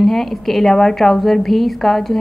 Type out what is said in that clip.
है। इसके अलावा ट्राउज़र भी इसका जो है।